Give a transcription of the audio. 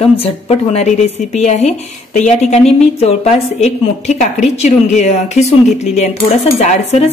एकदम झटपट होणारी रेसिपी आहे. तर या ठिकाणी मी जवळपास एक मोठी काकडी चिरून खिसून घेतलेली आहे. थोडासा जाडसरच.